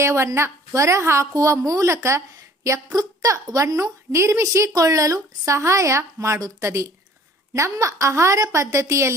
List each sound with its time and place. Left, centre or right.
0.0 s a woman's voice: right